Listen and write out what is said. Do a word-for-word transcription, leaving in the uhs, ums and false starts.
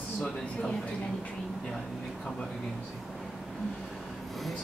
So So then it comes back again. you have to let it drain. Yeah, and then come back again. You see. Mm. Okay.